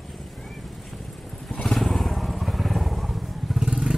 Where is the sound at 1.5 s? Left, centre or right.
Centre.